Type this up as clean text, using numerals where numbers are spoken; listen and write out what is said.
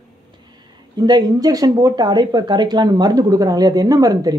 இந்த இன்ஜெக்ஷன் போட்டு அடைப்பை கரைக்கலான்னு மருந்து கொடுக்குறாங்களே, அது என்ன மருந்து தெரியும்?